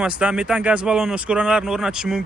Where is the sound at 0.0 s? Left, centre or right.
Centre.